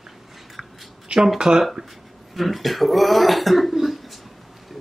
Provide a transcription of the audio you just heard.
Jump cut.